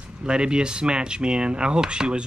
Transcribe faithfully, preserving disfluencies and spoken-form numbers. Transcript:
Let it be a smash, man. I hope she was